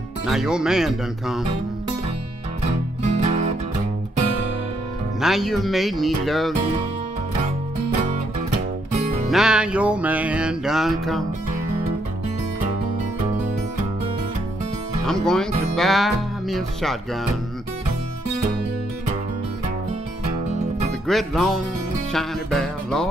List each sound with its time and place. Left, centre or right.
0.3 s music: centre
3.2 s music: centre
5.2 s music: centre
9.3 s music: centre
15.0 s music: centre
21.1 s music: centre